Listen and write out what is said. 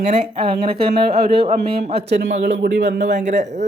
അങ്ങനെയൊക്കെ തന്നെ അവർ അമ്മയും അച്ഛനും മകളും കൂടി വന്ന് ഭയങ്കര.